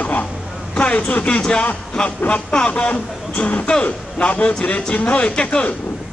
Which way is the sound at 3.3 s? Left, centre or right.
Left.